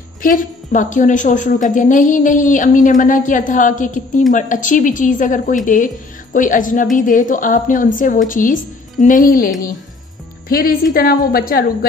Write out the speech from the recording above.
फिर बाकियों ने शोर शुरू कर दिया, नहीं नहीं, अम्मी ने मना किया था कि कितनी अच्छी भी चीज़ अगर कोई दे, कोई अजनबी दे, तो आपने उनसे वो चीज़ नहीं लेनी। फिर इसी तरह वो बच्चा रुक।